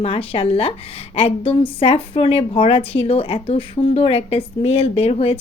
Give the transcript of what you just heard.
মাশাআল্লাহ, একদম স্যাফরনে ভরা ছিল, এত সুন্দর একটা স্মেল বের হয়েছে।